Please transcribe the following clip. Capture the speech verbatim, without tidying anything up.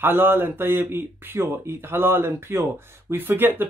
Halal and tayyib, eat pure, eat halal and pure. We forget the